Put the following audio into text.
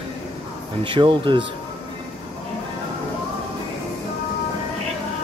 And shoulders.